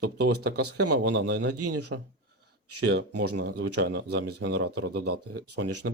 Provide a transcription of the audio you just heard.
Тобто ось така схема, вона найнадійніша. Ще можна, звичайно, замість генератора додати сонячні.